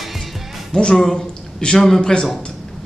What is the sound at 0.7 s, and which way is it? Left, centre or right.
A man's voice, left.